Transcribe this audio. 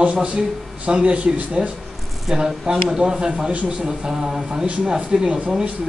Πρόσβαση σαν διαχειριστές και θα κάνουμε τώρα, θα εμφανίσουμε αυτή την οθόνη στη.